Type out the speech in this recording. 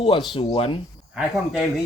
วสวน หายข้องใจหรือ